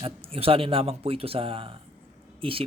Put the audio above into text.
At usalin lamang po ito sa isip.